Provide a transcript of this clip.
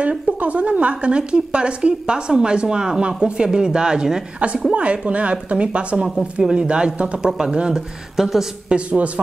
Por causa da marca, né? Que parece que passa mais uma confiabilidade, né? Assim como a Apple, né? A Apple também passa uma confiabilidade, tanta propaganda, tantas pessoas